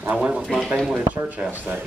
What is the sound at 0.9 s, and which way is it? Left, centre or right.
Speech, right.